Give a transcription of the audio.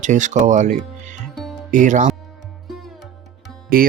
చేసుకోవాలి. ఈ